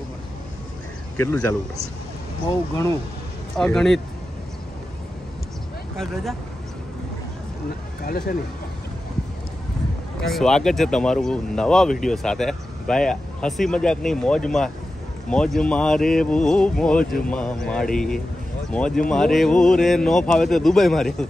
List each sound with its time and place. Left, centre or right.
1.2 s speech: centre
2.7 s speech: centre
8.0 s speech: left
10.2 s speech: centre